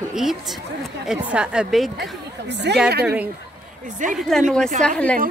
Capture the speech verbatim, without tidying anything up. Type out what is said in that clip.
To eat. It's a, a big gathering. أهلا وسهلا.